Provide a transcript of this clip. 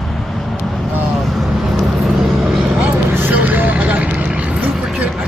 I want to show y'all, I got lubricant. I